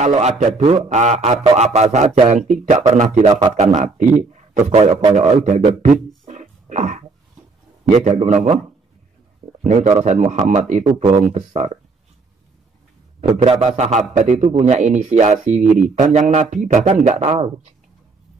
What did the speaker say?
Kalau ada doa atau apa saja yang tidak pernah dilafatkan Nabi, terus koyok-koyok udah gebit, ah, ya jago kenapa? Ini cara Sayyid Muhammad itu bohong besar. Beberapa sahabat itu punya inisiasi wiridan yang Nabi bahkan nggak tahu.